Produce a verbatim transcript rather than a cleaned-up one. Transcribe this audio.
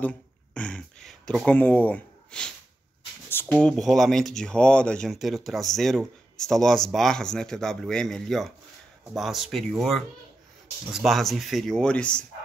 Trocamos os cubos, rolamento de roda, dianteiro, traseiro, instalou as barras, né, T W M ali, ó, a barra superior, as barras inferiores.